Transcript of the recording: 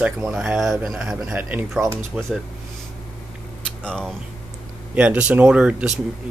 Second one I have, and I haven't had any problems with it. Yeah, just in order, just